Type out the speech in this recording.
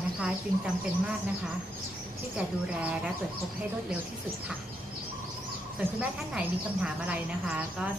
นะคะ จึงจำเป็นมากนะคะ ที่จะดูแลและตรวจพบให้รวดเร็วที่สุดค่ะ ส่วนคุณแม่ท่านไหนมีคำถามอะไรนะคะ ก็